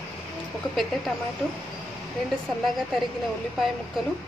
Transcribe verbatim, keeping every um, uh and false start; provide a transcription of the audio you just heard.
ఒక పెద్ద టమాటో, రెండు సన్నగా తరిగిన ఉల్లిపాయ ముక్కలు.